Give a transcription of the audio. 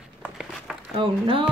Oh no.